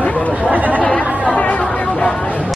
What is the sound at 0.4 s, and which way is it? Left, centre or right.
Chatter, right.